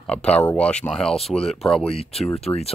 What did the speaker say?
I power washed my house with it probably 2 or 3 times.